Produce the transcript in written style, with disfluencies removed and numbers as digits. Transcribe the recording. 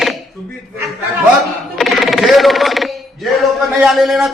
मग जे लोक नाही आलेले ना.